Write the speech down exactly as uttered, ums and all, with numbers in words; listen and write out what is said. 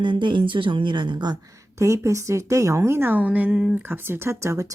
인수 정리라는 건 대입했을 때 영이 나오는 값을 찾죠. 그쵸?